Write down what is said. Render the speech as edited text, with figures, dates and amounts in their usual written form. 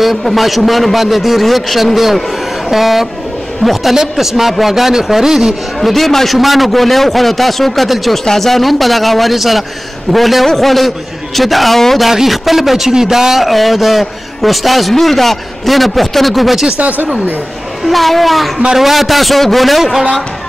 په ماشومانو باندې دې ریاکشن دی او مختلف قسمه افواګانې خورې دي. نو دې ماشومانو ګولۍ وخوړه، تاسو وکتل چې استادانو هم په دغه حوالې سره ګولۍ وخوړې چې او د هغې خپل بچي دي. دا د استاد لور ده، دې نه پوښتنه کوو. بچي، ستا څه نوم دی؟ مروه. مروه، تاسو ګولۍ وخوړه؟